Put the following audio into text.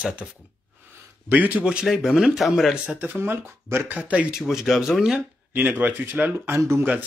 አልተሳተፍኩም። በዩቲዩቦች ላይ በምንም ተአምር አልሳተፍም አልኩ። በርካታ ዩቲዩቦች ጋብዘውኛል፣ ሊነግሯችሁ ይችላሉ። አንዱም ጋር።